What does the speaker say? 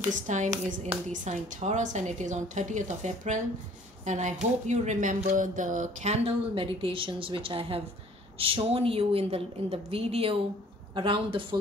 This time is in the sign Taurus and it is on 30th of April. And I hope you remember the candle meditations which I have shown you in the video around the full.